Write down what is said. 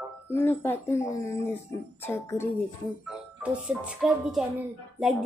मैं पैटर्न बनाने अच्छा कर ही देता हूँ। तो subscribe the channel, like.